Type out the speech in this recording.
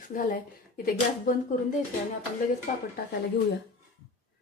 झालाय. इथे गॅस बंद करून द्यायचा आणि आपण लगेच पापड टाकायला घेऊया.